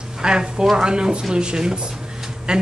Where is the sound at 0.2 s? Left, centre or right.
Centre.